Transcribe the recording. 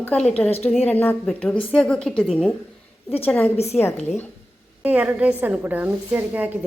3/4 ಲೀಟರಷ್ಟು ನೀರನ್ನು ಹಾಕಿಬಿಟ್ಟು ಬಿಸಿಯಾಗೋಕೆ ಇಟ್ಟಿದ್ದೀನಿ. ಇದು ಚೆನ್ನಾಗಿ ಬಿಸಿಯಾಗಲಿ. 2 ರೈಸನ್ನು ಕೂಡ ಮಿಕ್ಸಿಯರಿಗೆ ಹಾಕಿದ್ದೇನೆ.